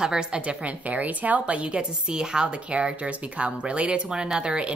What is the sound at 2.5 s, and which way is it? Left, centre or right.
Speech, right.